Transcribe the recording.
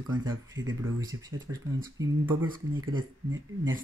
Do końca przyjdę, się przetrwać, koniec filmu. Po prostu.